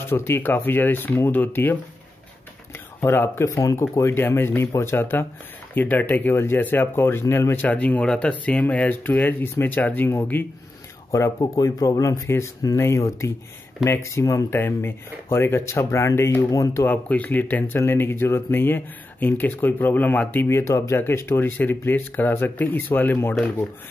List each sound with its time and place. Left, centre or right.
0.1 s speech: left
3.0 s speech: left
7.6 s speech: centre
11.1 s speech: left
16.8 s speech: left
20.4 s speech: left